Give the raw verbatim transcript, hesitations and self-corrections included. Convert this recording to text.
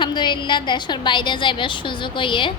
আলহামদুলিল্লাহ, দেশের বাইরে যাইবার সুযোগ হইয়ে।